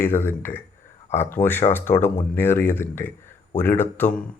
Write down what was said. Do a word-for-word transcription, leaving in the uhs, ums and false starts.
ചെയ്തതിന്റെ, ആത്മവിശ്വാസത്തോടെ മുന്നേറിയതിന്റെ, ഒരിടത്തും.